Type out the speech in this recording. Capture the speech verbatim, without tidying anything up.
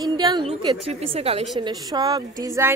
Indian লুকে three পিসের কালেকশনের সব ডিজাইন।